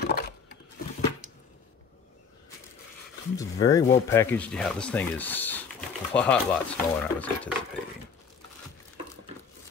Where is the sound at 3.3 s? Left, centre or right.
Centre.